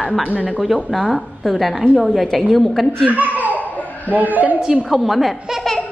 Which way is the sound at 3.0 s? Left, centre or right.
Right.